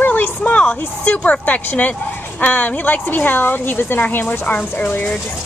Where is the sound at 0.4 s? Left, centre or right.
Left.